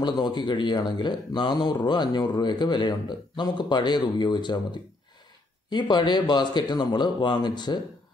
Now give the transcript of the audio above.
നമ്മൾ നോക്കിക്കഴിയുകയാണെങ്കിൽ 400 രൂപ 500 രൂപയൊക്കെ വിലയുണ്ട്. നമുക്ക് പഴയത് ഉപയോഗിച്ചാൽ മതി. ഈ പഴയ ബാസ്ക്കറ്റ് നമ്മൾ വാങ്ങിച്ച്